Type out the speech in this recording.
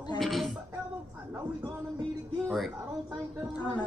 All right. I don't know.